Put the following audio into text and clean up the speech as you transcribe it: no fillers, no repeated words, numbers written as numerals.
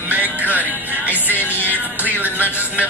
Med Cudi. Ain't saying he ain't from Cleveland, I just never.